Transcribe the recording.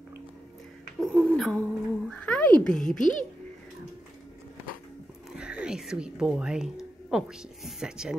Uno. Hi, baby. Hi, sweet boy. Oh, he's such a